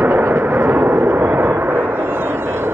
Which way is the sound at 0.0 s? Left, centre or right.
Right.